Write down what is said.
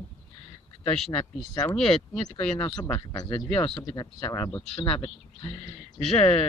Ktoś napisał, nie tylko jedna osoba chyba, ze dwie osoby napisały, albo trzy nawet, że